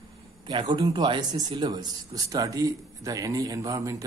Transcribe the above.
According to ISC syllabus, to study the any environmental